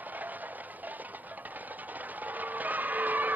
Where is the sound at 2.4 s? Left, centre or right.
Right.